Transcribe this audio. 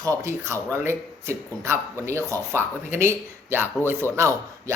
ชอบที่เขาละเล็กสิทธิ์ขุนทัพวันนี้ก็ขอฝากไว้เพียงแค่นี้ อยากรวยสวนเอา